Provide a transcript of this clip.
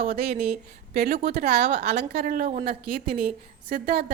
ఉదయని, పెళ్లి కూతురు అలంకరణలో ఉన్న కీర్తిని సిద్ధార్థ.